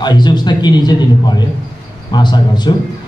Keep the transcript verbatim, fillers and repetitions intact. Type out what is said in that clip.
हिजो जस्तो किनी चाहिँ दिनु पऱ्यो, म आशा गर्छु।